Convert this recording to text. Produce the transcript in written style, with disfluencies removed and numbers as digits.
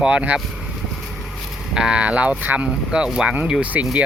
รครับ เราทำก็หวังอยู่สิ่งเดียว